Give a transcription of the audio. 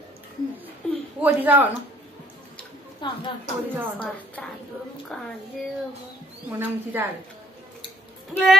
ꯑꯣꯗꯤ ꯆꯥꯔꯨꯅꯨ꯫ ꯑꯣꯗꯤ ꯆꯥꯔꯨꯅꯨ꯫ ꯅꯪ ꯊꯤ ꯇꯥꯔꯦ꯫